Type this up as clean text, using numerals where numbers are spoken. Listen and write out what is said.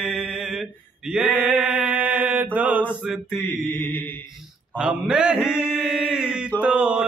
ये दोस्ती हमने ही तो।